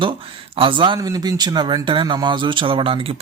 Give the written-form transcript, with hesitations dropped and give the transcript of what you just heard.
అజాన్ వినిపించిన వెంటనే నమాజులు చదవడానికి.